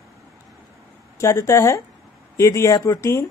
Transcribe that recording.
क्या देता है? ये दिया है प्रोटीन।